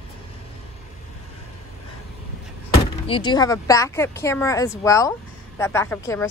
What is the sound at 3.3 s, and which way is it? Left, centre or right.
Speech, centre.